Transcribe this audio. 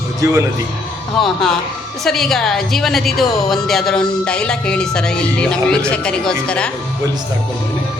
ಜೀವನದಿ. ಹಾಂ ಸರ್, ಈಗ ಜೀವನದಿದು ಒಂದು ಯಾವ್ದಾರು ಒಂದು ಡೈಲಾಗ್ ಹೇಳಿ ಸರ್ ಇಲ್ಲಿ ನಮ್ಮ ವೀಕ್ಷಕರಿಗೋಸ್ಕರ. ಪೊಲೀಸ್ ಹಾಕೊಂಡಿದ್ದೀನಿ.